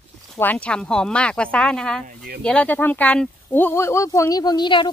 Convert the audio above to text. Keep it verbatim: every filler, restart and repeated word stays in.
หวานฉ่ำหอมมากว่าซ่านะคะ เดี๋ยวเราจะทำการอุ้ยอุ้ยอุ้ยพวงนี้พวงนี้แล้วทุก